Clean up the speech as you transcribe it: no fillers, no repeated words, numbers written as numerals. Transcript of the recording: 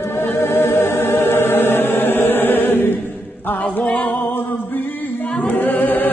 I wanna be ready.